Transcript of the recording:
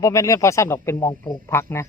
บ่แม่นเรือนเพาะชำดอก เป็นหม่องปลูกผักนะ